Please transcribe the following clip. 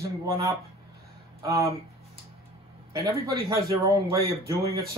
Guanap. And everybody has their own way of doing it.